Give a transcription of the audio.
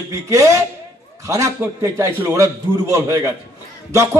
বিজেপিকে খারাপ করতে চাইছিল, ওরা দুর্বল হয়ে গেছে। যখন।